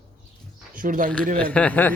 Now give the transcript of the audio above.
Şuradan geri verdim.